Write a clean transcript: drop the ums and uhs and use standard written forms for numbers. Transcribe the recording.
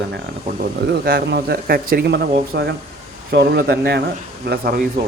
തന്നെയാണ് കൊണ്ടുവന്നത്. കാരണം വെച്ചാൽ ശരിക്കും പറഞ്ഞാൽ വോക്സ്വാഗൺ ഷോറൂമിൽ തന്നെയാണ് ഇവിടെ സർവീസും.